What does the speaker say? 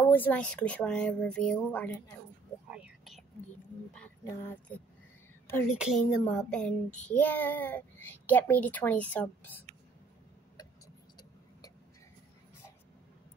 Was my Squishmallow review. I don't know why I kept getting them back now. I have to probably clean them up and yeah, get me to 20 subs.